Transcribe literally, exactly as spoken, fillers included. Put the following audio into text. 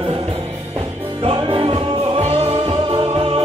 Kaivahan.